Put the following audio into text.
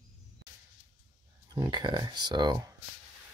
Okay, so.